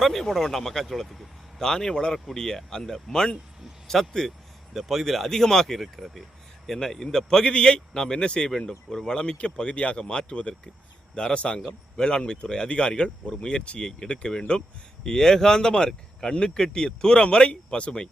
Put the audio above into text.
உரமே போட வேண்டாம் மக்காச்சோளத்துக்கு. தானே வளரக்கூடிய அந்த மண் சத்து இந்த பகுதியில் அதிகமாக இருக்கிறது. என்ன, இந்த பகுதியை நாம் என்ன செய்ய வேண்டும்? ஒரு வளமிக்க பகுதியாக மாற்றுவதற்கு இந்த அரசாங்கம், வேளாண்மைத்துறை அதிகாரிகள் ஒரு முயற்சியை எடுக்க வேண்டும். ஏகாந்தமாக இருக்கு, கண்ணு கட்டிய தூரம் வரை பசுமை.